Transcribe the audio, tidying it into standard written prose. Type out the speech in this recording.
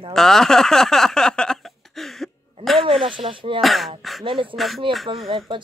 Nemoj nas nasmijavati. Mene si nasmije pa me.